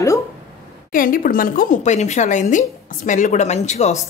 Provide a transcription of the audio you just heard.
Okay అండి, ఇప్పుడు మనకు 30 నిమిషాలు అయింది. స్మెల్ కూడా మంచిగా వస్తుంది.